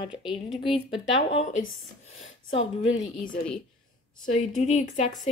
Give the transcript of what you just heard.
180 degrees, but that one is solved really easily. So you do the exact same.